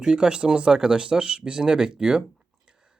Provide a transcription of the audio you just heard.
Kutuyu ilk açtığımızda arkadaşlar, bizi ne bekliyor?